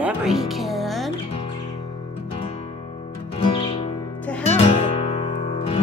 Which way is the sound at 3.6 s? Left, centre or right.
Centre.